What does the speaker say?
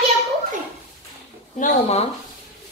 No, Mom.